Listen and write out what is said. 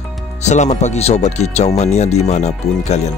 Selamat pagi Sobat Kicau Mania dimanapun kalian.